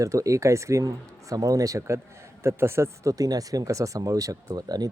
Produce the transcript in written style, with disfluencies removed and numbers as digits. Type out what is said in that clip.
जर तो एक आईस्क्रीम सांभाळू नाही शकत, तर तसंच तो तीन आईस्क्रीम कसा सांभाळू शकतो? आणि.